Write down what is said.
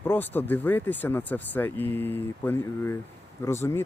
Просто дивитися на це все і розуміти.